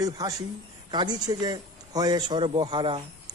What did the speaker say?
ফাঁসি, কাঁদিছে যে হয়ে সর্বহারা।